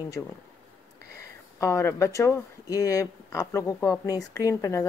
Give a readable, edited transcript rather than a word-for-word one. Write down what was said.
June. और बच्चों, ये आप लोगों को अपनी स्क्रीन पर नज़र।